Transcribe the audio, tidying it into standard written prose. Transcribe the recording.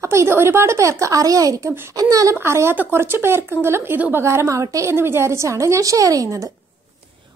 അപ്പോൾ ഇത് ഒരുപാട് പേർക്ക് അറിയായിരിക്കും, എന്നാലും അറിയാത്ത കുറച്ച് പേർക്കെങ്കിലും ഇത് ഉപകാരമാവട്ടെ എന്ന് വിചാരിച്ചാണ് ഞാൻ ഷെയർ ചെയ്യുന്നത്.